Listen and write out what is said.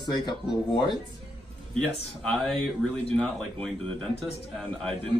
Say a couple of words. Yes, I really do not like going to the dentist, and I didn't.